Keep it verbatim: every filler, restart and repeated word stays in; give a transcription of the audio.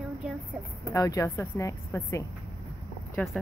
Joseph. Oh, Joseph's next. Let's see. Joseph.